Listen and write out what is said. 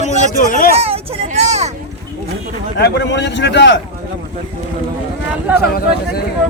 মরে যেত, একবারে মরে যেত ছেলেটা।